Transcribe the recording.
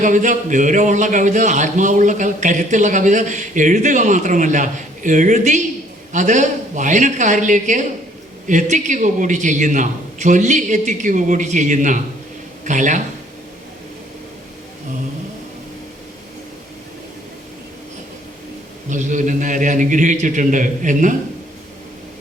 കവിത, ഗൗരവമുള്ള കവിത, ആത്മാവുള്ള കരുത്തുള്ള കവിത എഴുതുക മാത്രമല്ല, എഴുതി അത് വായനക്കാരിലേക്ക് എത്തിക്കുക കൂടി ചെയ്യുന്ന, ചൊല്ലി എത്തിക്കുക കൂടി ചെയ്യുന്ന കല മധുസൂദനൻ നായരെ അനുഗ്രഹിച്ചിട്ടുണ്ട് എന്ന്.